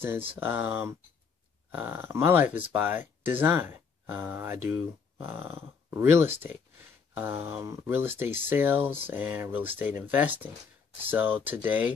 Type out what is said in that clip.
Instance, my life is by design. I do real estate sales and real estate investing. So today